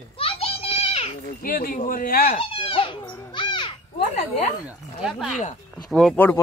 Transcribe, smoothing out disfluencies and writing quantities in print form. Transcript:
போடு.